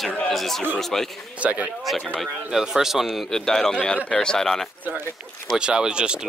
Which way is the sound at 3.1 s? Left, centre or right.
Centre.